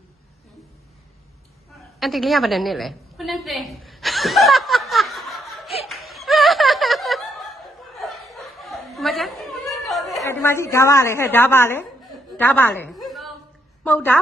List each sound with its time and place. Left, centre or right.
2.0 s a sound: centre
9.8 s chatter: centre
10.2 s a woman's voice: centre